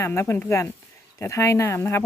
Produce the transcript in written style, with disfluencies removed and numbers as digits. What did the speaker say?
ำนะเพื่อนๆ จะถ่ายน้ำนะคะ